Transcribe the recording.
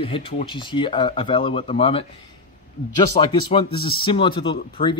Headtorches here are available at the moment. Just like this one, this is similar to the previous.